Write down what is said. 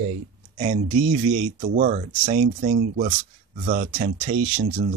And deviate the word. Same thing with the temptations in the